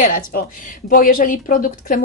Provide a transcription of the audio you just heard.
O, bo jeżeli produkt